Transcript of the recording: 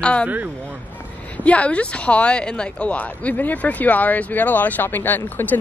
It was very warm. Yeah, it was just hot and like a lot. We've been here for a few hours. We got a lot of shopping done. Quinton